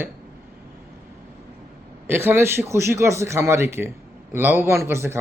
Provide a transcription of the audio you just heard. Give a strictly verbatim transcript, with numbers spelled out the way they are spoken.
এখানে সে খুশি করছে খামারিকে, লাভবান করছে।